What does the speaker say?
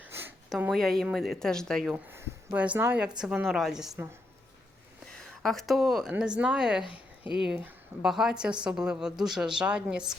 Тому я їм і теж даю, бо я знаю, як це воно радісно. А хто не знає, і багаті особливо, дуже жадні,